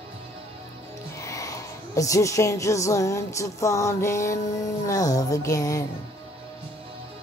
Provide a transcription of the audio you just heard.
As two strangers learn to fall in love again.